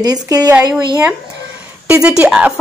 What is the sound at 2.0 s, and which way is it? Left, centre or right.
Speech, centre.